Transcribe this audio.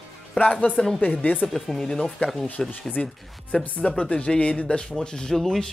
Pra você não perder seu perfume e ele não ficar com um cheiro esquisito, você precisa proteger ele das fontes de luz.